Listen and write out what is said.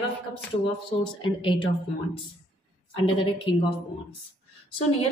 Of Cups, Two of Swords and Eight of Wands, under the King of Wands. So near